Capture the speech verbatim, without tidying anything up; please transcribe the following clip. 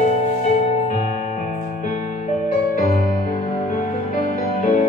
(no speech)